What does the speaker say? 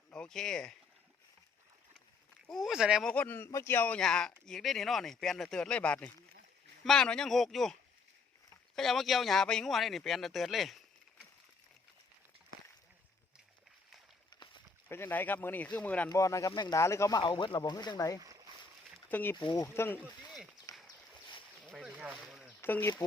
โอเค โอ้ แสดงว่าคนมาเกี่ยวหญ้าอีกได้นี่เนาะนี่ แปนเติดเลยบาดนี่ มาหน่อยยังหกอยู่ เขาจะมาเกี่ยวหญ้าไปงัวนี่ นี่แปนเติดเลย เป็นจังไดครับ มื้อนี้คือมื้อนั้นบ่นะครับ แมงดาหรือเขามาเอาเบิดแล้วบ่ คือจังได เทิงอีปู เทิงอีปู